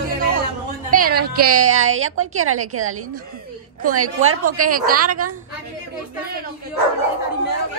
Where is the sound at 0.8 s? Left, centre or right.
Right.